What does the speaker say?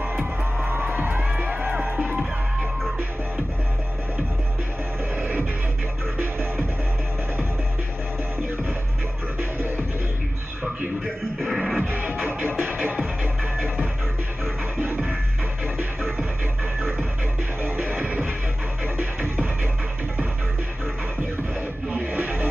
Fuck you.